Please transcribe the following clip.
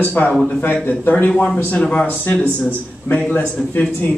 Satisfied with the fact that 31% of our citizens make less than 15.